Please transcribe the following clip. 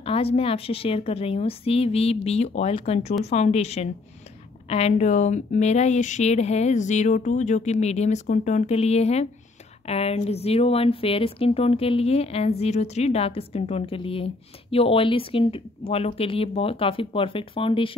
आज मैं आपसे शेयर कर रही हूँ CVB oil control foundation and मेरा ये शेड है 02 जो कि medium skin tone के लिए है and 01 fair skin tone के लिए and 03 dark skin tone के लिए। ये ऑयली स्किन वालों के लिए बहुत काफ़ी परफेक्ट फाउंडेशन।